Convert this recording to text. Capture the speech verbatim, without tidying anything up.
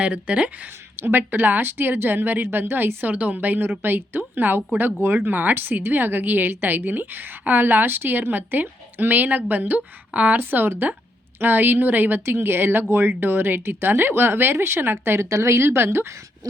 ಇರ್ತಾರೆ. But last year ಜನ್ವರಿಲಿ ಬಂದು ಐದು ಸಾವಿರದ ಒಂಬೈನೂರು ರೂಪಾಯಿ ಇತ್ತು. ನಾವು ಕೂಡ ಗೋಲ್ಡ್ ಮಾಡಿಸಿದ್ವಿ, ಹಾಗಾಗಿ ಹೇಳ್ತಾ ಇದ್ದೀನಿ. ಲಾಸ್ಟ್ ಇಯರ್ ಮತ್ತು ಮೇನಾಗಿ ಬಂದು ಆರು ಸಾವಿರದ ಇನ್ನೂರೈವತ್ತು ಹಿಂಗೆ ಎಲ್ಲ ಗೋಲ್ಡ್ ರೇಟ್ ಇತ್ತು. ಅಂದರೆ ವೇರಿಯೇಷನ್ ಆಗ್ತಾ ಇರುತ್ತಲ್ವ. ಇಲ್ಲಿ ಬಂದು.